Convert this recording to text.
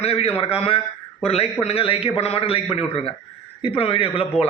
Video மறக்காமல் ஒரு like பண்ணுங்கள். லைக்கே பண்ண மாட்டேன், லைக் பண்ணி விட்ருங்க. இப்போ நம்ம வீடியோக்குள்ளே போகலாம்.